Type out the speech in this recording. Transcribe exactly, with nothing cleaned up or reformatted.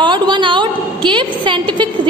Odd one out, give scientific.